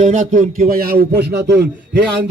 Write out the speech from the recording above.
किंवा या उपोषणातून हे आंदोलन.